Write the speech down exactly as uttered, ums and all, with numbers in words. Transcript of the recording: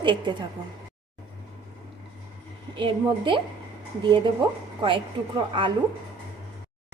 দেখতে থাকুন। এর মধ্যে দিয়ে দেবো কয়েক টুকরো আলু।